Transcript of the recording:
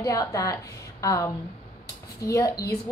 Out that fear is